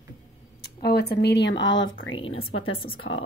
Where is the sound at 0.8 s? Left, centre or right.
Left.